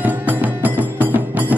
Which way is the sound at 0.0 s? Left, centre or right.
Right.